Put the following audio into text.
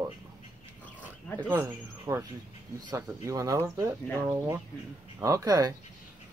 Of course, you sucked it. You want another bit? You want a little more? Mm-hmm. Okay.